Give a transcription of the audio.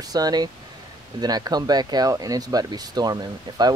Sunny, and then I come back out and it's about to be storming. If I